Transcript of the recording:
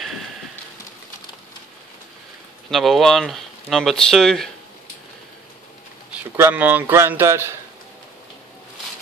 Number one, number two. It's for Grandma and Grandad.